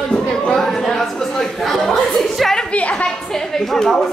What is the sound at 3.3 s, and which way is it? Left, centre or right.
Speech, centre.